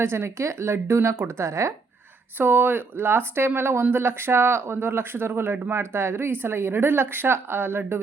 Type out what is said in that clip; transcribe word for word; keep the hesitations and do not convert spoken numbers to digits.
ಜನಕ್ಕೆ ಲಡ್ಡುನ ಕೊಡ್ತಾರೆ. So last ಟೈಮೆಲ್ಲ ಒಂದು ಲಕ್ಷ, ಒಂದೂವರೆ ಲಕ್ಷದವರೆಗೂ ಲಡ್ಡು ಮಾಡ್ತಾಯಿದ್ರು. ಈ ಸಲ ಎರಡು ಲಕ್ಷ ಲಡ್ಡು.